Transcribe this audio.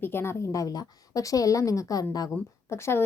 അറിയുണ്ടാവില്ല. പക്ഷേ എല്ലാം നിങ്ങൾക്ക് ഉണ്ടാകും. പക്ഷെ അത്.